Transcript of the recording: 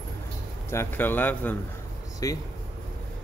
Deck 11, see?